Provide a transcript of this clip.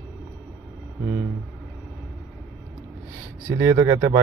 इसीलिए तो कहते हैं।